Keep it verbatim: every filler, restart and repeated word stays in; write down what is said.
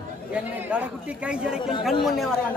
என்னை கடைக்குட்டி கை ஜடைக்கு கண் முன்னே வர வேண்டாம்.